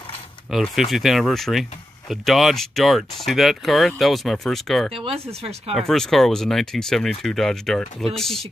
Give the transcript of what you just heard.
Another 50th anniversary. The Dodge Dart. See that car? That was my first car. That was his first car. My first car was a 1972 Dodge Dart. It looks.